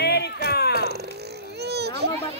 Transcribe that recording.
Erika.